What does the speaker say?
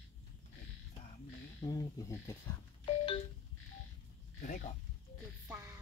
73 หรือ เป็นเห็น 73 ตัวไหนก่อน 73